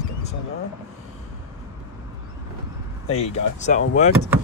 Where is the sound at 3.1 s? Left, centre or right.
Centre.